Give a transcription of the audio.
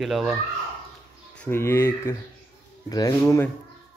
के अलावा इसमें ये एक ड्राइंग रूम है।